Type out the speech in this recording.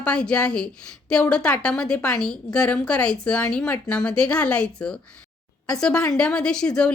पाहिजे आहे तेवढं ताटामध्ये पाणी गरम करायचं आणि मटणामध्ये घालायचं. असं भांड्यामध्ये शिजवलं.